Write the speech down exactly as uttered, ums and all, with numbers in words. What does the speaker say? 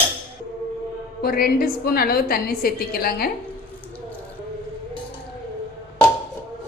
ஒரு ரெண்டு ஸ்பூன் அளவு தண்ணி சேர்த்திக்கலாங்க.